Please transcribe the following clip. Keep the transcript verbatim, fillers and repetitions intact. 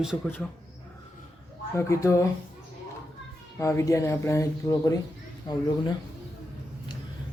શકો છો. બાકી તો આ વિડીયોને આપણે અહીં જ પૂરો કરી, આ વ્લોગને.